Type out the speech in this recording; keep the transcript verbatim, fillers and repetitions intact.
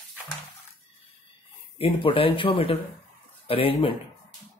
In potentiometer arrangement,